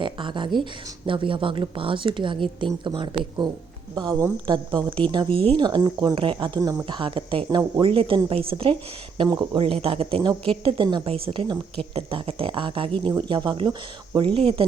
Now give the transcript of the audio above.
ಹಾಗಾಗಿ ನಾವು ಯಾವಾಗಲೂ ಪಾಸಿಟಿವ್ ಆಗಿ ಥಿಂಕ್ ಮಾಡಬೇಕು. ಭಾವಂ ತದ್ಭವತಿ. ನಾವು ಏನು ಅಂದ್ಕೊಂಡ್ರೆ ಅದು ನಮ್ಗೆ ಆಗತ್ತೆ. ನಾವು ಒಳ್ಳೆಯದನ್ನು ಬಯಸಿದ್ರೆ ನಮ್ಗೆ ಒಳ್ಳೆಯದಾಗತ್ತೆ, ನಾವು ಕೆಟ್ಟದ್ದನ್ನು ಬಯಸಿದ್ರೆ ನಮ್ಗೆ ಕೆಟ್ಟದ್ದಾಗತ್ತೆ. ಹಾಗಾಗಿ ನೀವು ಯಾವಾಗಲೂ ಒಳ್ಳೆಯದನ್ನು.